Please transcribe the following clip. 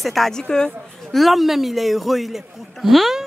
C'est-à-dire que l'homme même, il est heureux, il est content.